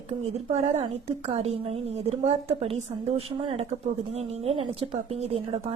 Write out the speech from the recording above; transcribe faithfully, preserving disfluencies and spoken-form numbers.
எதிர்பாராத அனைத்து காரியங்களையும் நீங்கள் எதிர்பார்த்தபடி சந்தோஷமாக நடக்க போகுதுங்க. நீங்களே நினச்சி பார்ப்பீங்க, இது என்னோட.